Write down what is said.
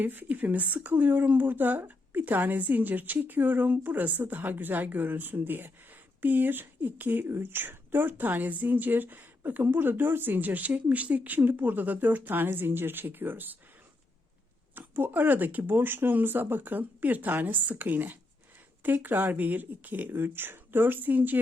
İpimi sıkılıyorum burada. Bir tane zincir çekiyorum. Burası daha güzel görünsün diye. 1, 2, 3, 4 tane zincir. Bakın burada 4 zincir çekmiştik. Şimdi burada da 4 tane zincir çekiyoruz. Bu aradaki boşluğumuza bakın bir tane sık iğne. Tekrar 1, 2, 3, 4 zincir.